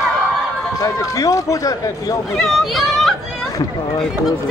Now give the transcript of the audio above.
자, 이제 귀여운 포즈 할까요? 귀여운 포즈. 귀여운 포즈.